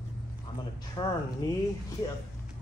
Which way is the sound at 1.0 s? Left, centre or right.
Centre.